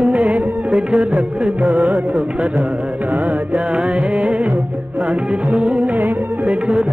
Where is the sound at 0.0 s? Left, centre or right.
Right.